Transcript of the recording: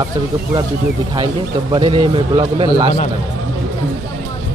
आप सभी को पूरा वीडियो दिखाएंगे, तो बने रहिए मेरे ब्लॉग में लास्ट तक।